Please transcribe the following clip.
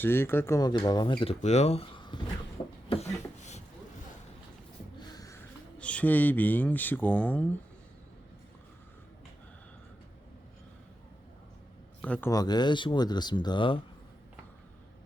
깔끔하게 마감해 드렸고요. Shaving 시공 깔끔하게 시공해 드렸습니다.